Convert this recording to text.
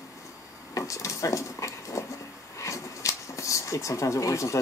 All right. Sometimes it works, sometimes.